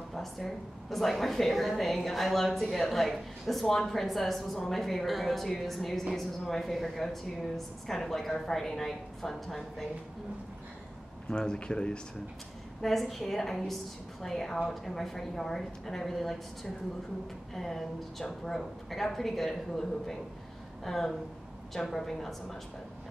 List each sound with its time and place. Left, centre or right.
0.1 s a woman's voice: centre
11.2 s a woman's voice: centre
12.8 s a woman's voice: centre